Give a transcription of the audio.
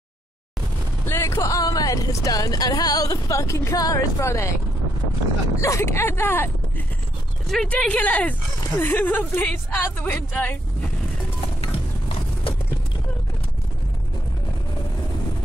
Look what Ahmed has done and how the fucking car is running. Look at that. It's ridiculous. Please, out the window.